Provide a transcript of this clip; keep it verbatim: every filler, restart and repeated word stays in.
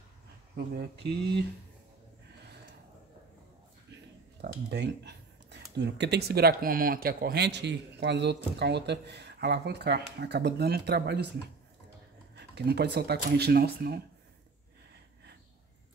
Deixa eu ver aqui. Tá bem duro. Porque tem que segurar com uma mão aqui a corrente e com as outras, com a outra alavancar. Acaba dando um trabalhozinho. Porque não pode soltar a corrente não, senão.